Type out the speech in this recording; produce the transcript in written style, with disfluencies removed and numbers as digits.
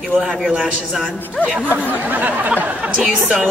You will have your lashes on? Yeah. Do you